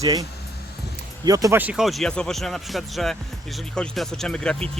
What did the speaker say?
I o to właśnie chodzi. Ja zauważyłem na przykład, że jeżeli chodzi teraz o dżemy graffiti,